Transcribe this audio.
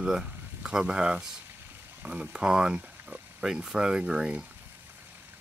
The clubhouse on the pond right in front of the green.